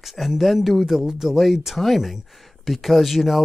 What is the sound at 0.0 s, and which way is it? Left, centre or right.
Speech, centre.